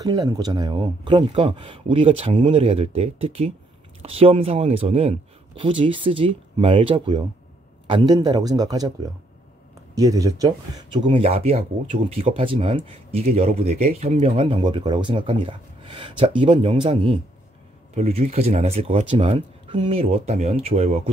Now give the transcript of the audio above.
큰일 나는 거잖아요. 그러니까 우리가 작문을 해야 될 때 특히 시험 상황에서는 굳이 쓰지 말자고요. 안 된다라고 생각하자고요. 이해되셨죠? 조금은 야비하고 조금 비겁하지만 이게 여러분에게 현명한 방법일 거라고 생각합니다. 자, 이번 영상이 별로 유익하진 않았을 것 같지만 흥미로웠다면 좋아요와 구독.